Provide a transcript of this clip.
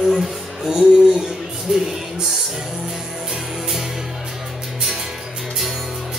Oh, in plain sight.